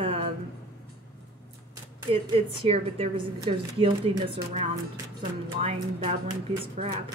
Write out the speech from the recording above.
It's here, but there's guiltiness around some lying, babbling piece of crap.